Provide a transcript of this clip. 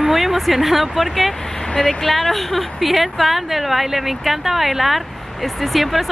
Muy emocionado porque me declaro fiel fan del baile. Me encanta bailar. Siempre